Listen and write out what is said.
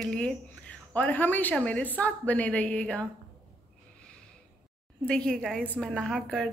लिए और हमेशा मेरे साथ बने रहिएगा। देखिए गाइस, मैं नहा कर